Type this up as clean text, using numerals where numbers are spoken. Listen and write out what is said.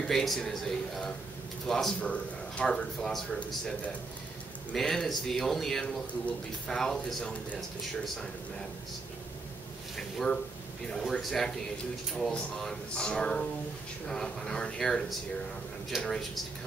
Bateson is a philosopher, a Harvard philosopher, who said that man is the only animal who will befoul his own nest, a sure sign of madness. And we're exacting a huge toll on our inheritance here, on generations to come.